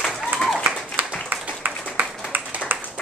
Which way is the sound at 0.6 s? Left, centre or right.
Right.